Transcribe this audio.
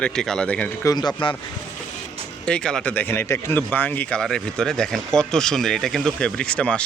একটি কালার দেখেন, এটা কিন্তু আপনার এই কালারটা দেখেন, এটা কিন্তু বাঙ্গি কালারের ভিতরে দেখেন কত সুন্দর। এটা কিন্তু ফেব্রিক্সটা।